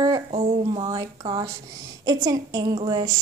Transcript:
Oh my gosh, it's in English.